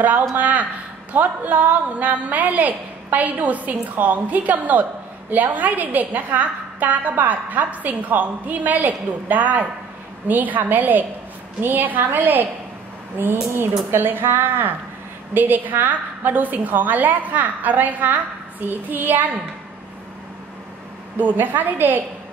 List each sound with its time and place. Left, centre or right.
0.4 s a sound: right
1.1 s a woman's voice: right
21.2 s a woman's voice: right